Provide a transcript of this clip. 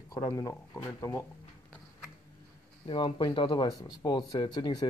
コラムのコメントも。で、ワンポイントアドバイスのスポーツ性、ツーリング性。